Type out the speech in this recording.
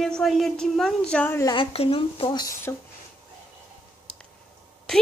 Voglia di mangiarla, è che non posso.